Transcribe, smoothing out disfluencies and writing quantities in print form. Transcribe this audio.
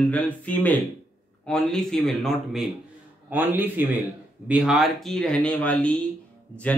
General female, only female, not male, only female, Bihar की रहने वाली।